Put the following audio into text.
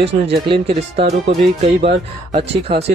ने जैकलीन के रिश्तेदारों को भी कई बार अच्छी खासी।